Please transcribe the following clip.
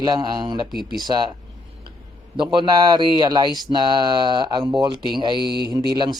Lang ang napipisa. Doon ko na-realize na ang molting ay hindi lang